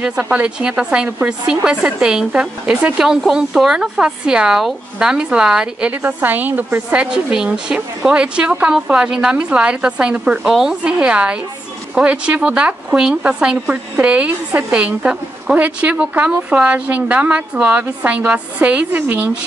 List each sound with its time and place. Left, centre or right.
0.0 s speech: centre
3.0 s speech: centre
6.0 s speech: right